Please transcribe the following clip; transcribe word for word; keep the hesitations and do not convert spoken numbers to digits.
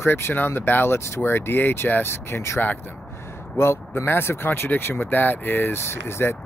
Encryption on the ballots to where D H S can track them. Well, the massive contradiction with that is, is that